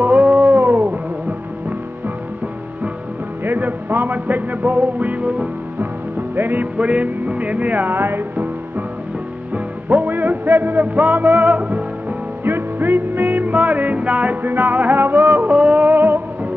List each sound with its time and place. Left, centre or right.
0.0 s a sound: right
0.5 s music: right
3.4 s music: right
9.8 s music: right
12.4 s music: right
15.5 s music: right
15.9 s music: right